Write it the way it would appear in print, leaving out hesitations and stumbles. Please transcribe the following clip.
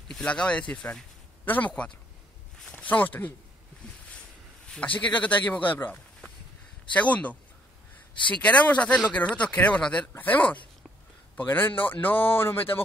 Y te lo acaba de decir Fran. No somos cuatro. Somos tres. Así que creo que te equivocado de programa. Segundo, si queremos hacer lo que nosotros queremos hacer, lo hacemos. Porque no nos metemos.